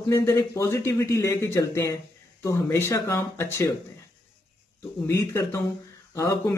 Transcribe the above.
अपने अंदर एक पॉजिटिविटी लेके चलते हैं तो हमेशा काम अच्छे होते हैं। तो उम्मीद करता हूं आपको।